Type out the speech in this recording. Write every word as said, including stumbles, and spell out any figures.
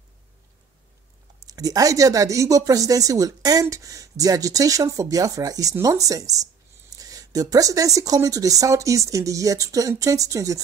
The idea that the Igbo presidency will end the agitation for Biafra is nonsense. The presidency coming to the Southeast in the year twenty twenty-three.